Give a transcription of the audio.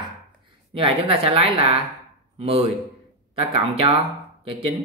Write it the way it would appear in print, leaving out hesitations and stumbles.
Như vậy chúng ta sẽ lấy là 10 ta cộng cho 9.